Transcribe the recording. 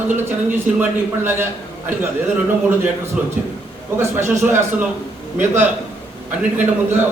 రోజుల్లో చిరంజీవి సినిమా అంటే ఇప్పటిలాగా అది కాదు, ఏదో రెండో మూడో థియేటర్స్లో వచ్చేది. ఒక స్పెషల్ షో వేస్తున్నాం, మిగతా అన్నిటికంటే ముందుగా.